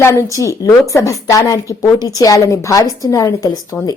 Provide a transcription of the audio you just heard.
నుంచి లోక్సభ స్థానానికి పోటీ చేయాలని భావిస్తున్నారని తెలుస్తోంది.